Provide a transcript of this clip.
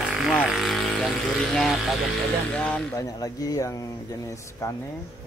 Muar yang durinya tajam-tajam, dan banyak lagi yang jenis kane.